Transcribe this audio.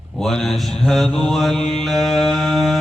ونشهد أن لا.